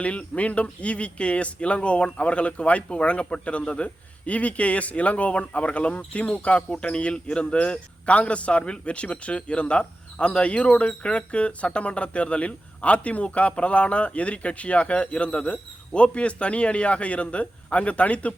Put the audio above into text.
மீண்டும் EVKS Elangovan அவர்களுக்கு வாய்ப்பு வழங்கப்பட்டிருந்தது. EVKS Elangovan அவர்களும் திமுக கூட்டணியில் இருந்து காங்கிரஸ் சார்பில் வெற்றி பெற்று இருந்தார். அந்த ஈரோடு கிழக்கு சட்டமன்ற தேர்தலில் அதிமுக பிரதான எதிர்க்கட்சியாக இருந்தது. OPS தனி அணியாக இருந்து அங்கு தனித்து